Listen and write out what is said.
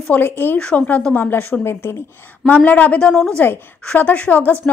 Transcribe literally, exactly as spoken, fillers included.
ফলে এই সংক্রান্ত মামলা শুনবেন তিনি। মামলার আবেদন অনুযায়ী সাতাশে অগস্ট।